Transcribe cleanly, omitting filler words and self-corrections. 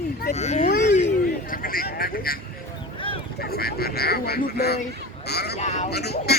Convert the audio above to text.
อุ้ย แชมเปี้ยนลีกได้เหมือนกัน ไฟเปิดแล้วไฟเปิดแล้วเอาละมาดู